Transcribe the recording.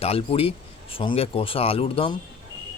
ডালপুরি, সঙ্গে কষা আলুর দম।